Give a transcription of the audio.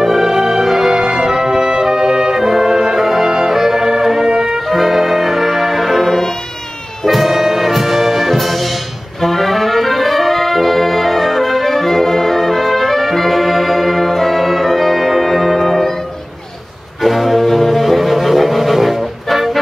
(no speech)